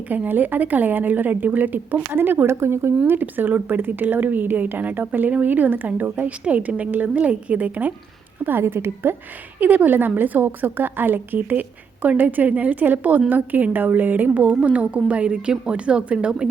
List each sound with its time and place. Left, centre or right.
0.1 s a woman's voice: right
3.1 s a woman's voice: right
8.4 s a woman's voice: right; by 16.5 s centre